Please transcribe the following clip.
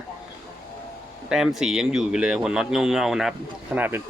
แต้มสียังอยู่อยู่เลยหัวน็อตเงาๆนะครับ ขนาดเป็น